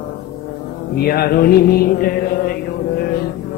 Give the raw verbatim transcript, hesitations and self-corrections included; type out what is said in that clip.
Ιαρών ημίν τερέιορεν.